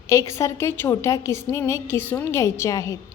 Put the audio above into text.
एकसारखे छोट्या किसणीने किसून घ्यायचे आहेत.